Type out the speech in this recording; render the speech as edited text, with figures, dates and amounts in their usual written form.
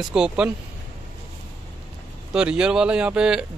इसको ओपन। तो रियर वाला यहाँ पे।